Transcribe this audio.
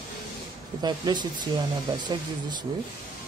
If I place it here and I bisect this this way,